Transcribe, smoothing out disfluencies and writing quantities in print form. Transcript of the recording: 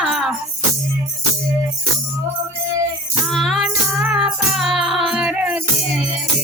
નાના બાર.